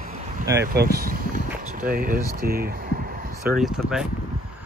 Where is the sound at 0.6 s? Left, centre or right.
Right.